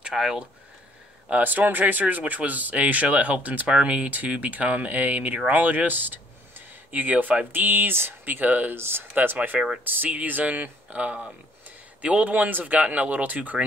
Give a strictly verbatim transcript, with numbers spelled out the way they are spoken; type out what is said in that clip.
Child. Uh, Storm Chasers, which was a show that helped inspire me to become a meteorologist. Yu-Gi-Oh! five Ds, because that's my favorite season. Um, the old ones have gotten a little too cringy.